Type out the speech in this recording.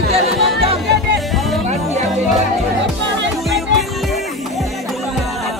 Do you believe in love?